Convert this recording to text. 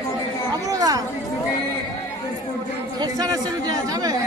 অবরোধা যাবে।